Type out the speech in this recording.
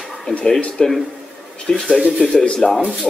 Enthält, denn stillschweigend wird der Islam.